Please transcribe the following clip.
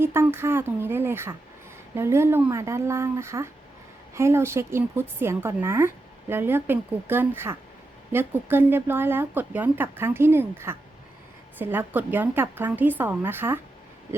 ที่ตั้งค่าตรงนี้ได้เลยค่ะ แล้วเลื่อนลงมาด้านล่างนะคะ ให้เราเช็ค Input เสียงก่อนนะ แล้วเลือกเป็น Google ค่ะ เลือก Google เรียบร้อยแล้วกดย้อนกลับครั้งที่ 1 ค่ะ เสร็จแล้วกดย้อนกลับครั้งที่ 2 นะคะ